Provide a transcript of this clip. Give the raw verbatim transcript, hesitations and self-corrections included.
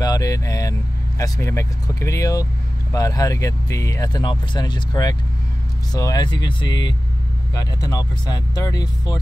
About it and asked me to make a quick video about how to get the ethanol percentages correct. So as you can see, I've got ethanol percent thirty-four.